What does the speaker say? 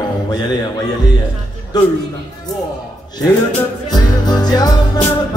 On va y aller, on va y aller. 2, 3. J'ai le diable.